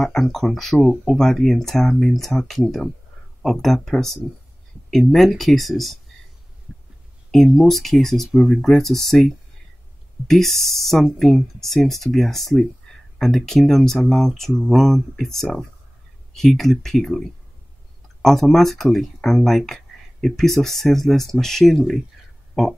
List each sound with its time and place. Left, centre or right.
0.0 s speech: centre
7.2 s speech: centre
12.9 s a sound: centre
13.2 s speech: centre